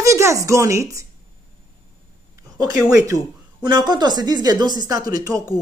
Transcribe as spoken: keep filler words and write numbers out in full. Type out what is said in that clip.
Have you guys gone it? Okay, wait oh. Una come talk say this girl don still start to dey talk oh.